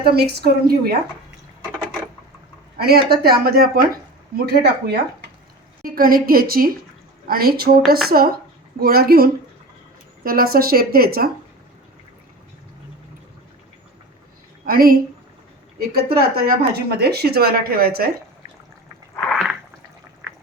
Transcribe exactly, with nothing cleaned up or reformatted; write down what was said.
आता मिक्स करून घेऊया आणि आता त्यामध्ये आपण मुठे टाकूया. ही कणिक घ्यायची आणि छोटंसं गोळा घेऊन त्याला असा शेप द्यायचा आणि एकत्र आता या भाजीमध्ये शिजवायला ठेवायचं आहे.